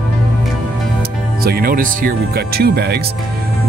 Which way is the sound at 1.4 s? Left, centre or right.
Right.